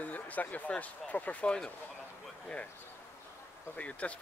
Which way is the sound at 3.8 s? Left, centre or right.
Centre.